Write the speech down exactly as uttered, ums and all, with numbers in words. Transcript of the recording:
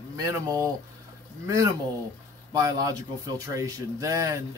Minimal, minimal biological filtration. Then